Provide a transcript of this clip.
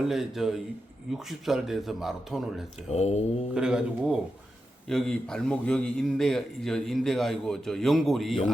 원래 저 60살 돼서 마라톤을 했어요. 오. 그래가지고 여기 발목 여기 인대가 아니고 저 연골이.